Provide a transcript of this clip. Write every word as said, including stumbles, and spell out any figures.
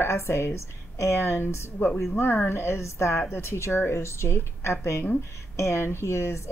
Essays. And what we learn is that the teacher is Jake Epping, and he is